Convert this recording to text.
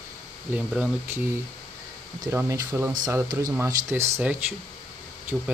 Lembrando que anteriormente foi lançada a Tronsmart T7, que o